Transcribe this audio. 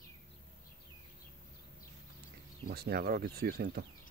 Mos m'ja vra këtë sythin të.